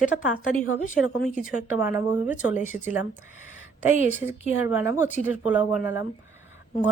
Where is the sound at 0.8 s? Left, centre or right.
Left.